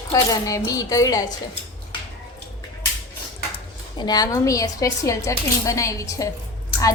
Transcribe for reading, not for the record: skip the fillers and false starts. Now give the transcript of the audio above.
ફર અને બી તળ્યા છે અને આ મમ્મીએ સ્પેશિયલ ચટણી બનાવી છે. આ.